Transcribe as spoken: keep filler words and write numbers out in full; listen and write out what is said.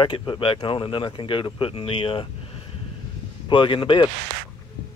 Bracket put back on, and then I can go to putting the uh, plug in the bed.